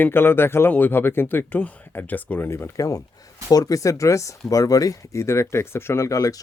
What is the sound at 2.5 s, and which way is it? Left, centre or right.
Speech, left.